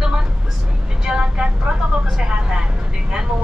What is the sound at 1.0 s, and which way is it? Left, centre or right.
Speech, centre.